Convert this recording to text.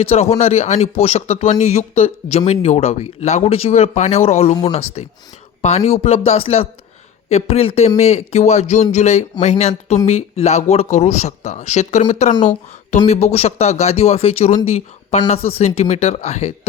निचरा होणारी आणि पोषक तत्वांनी युक्त जमीन निवडावी. लागवडीची वेळ पाण्यावर अवलंबून असते. पाणी उपलब्ध असल्यास एप्रिल ते मे किंवा जून जुलै महिन्यात तुम्ही लागवड करू शकता. शेतकरी मित्रांनो, तुम्ही बघू शकता गादी वाफेची रुंदी 50 सेंटीमीटर आहे.